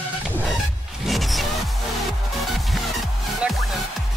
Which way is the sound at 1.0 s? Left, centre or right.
Centre.